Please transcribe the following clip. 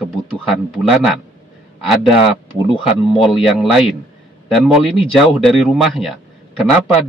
Kebutuhan bulanan. Ada puluhan mall yang lain, dan mall ini jauh dari rumahnya. Kenapa?